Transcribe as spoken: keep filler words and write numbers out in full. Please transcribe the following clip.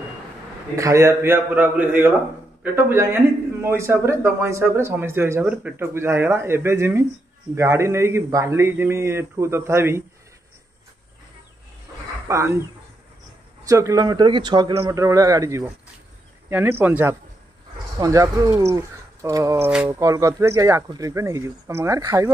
ଖାଇବା ପିଇବା ପୁରାପୁରି ହେଇଗଲା, ପେଟ ପୂଜା, ୟାନି ମୋ ହିସାବରେ, ତମ ହିସାବରେ, ସମସ୍ତଙ୍କ ହିସାବରେ ପେଟ ପୂଜା ହେଇଗଲା। ଏବେ ଯିମି ଗାଡ଼ି ନେଇକି ବାଲି ଯିମି। ଏଠୁ ତଥାପି ପାଞ୍ଚ କିଲୋମିଟର କି ଛଅ କିଲୋମିଟର ଭଳିଆ ଗାଡ଼ି ଯିବ, ୟାନି ପଞ୍ଜାବ। ପଞ୍ଜାବରୁ କଲ୍ କରିଥିଲେ କି ଆଖୁ ଟ୍ରିପ୍ରେ ନେଇଯିବୁ, ତମ ଗାଁରେ ଖାଇବ।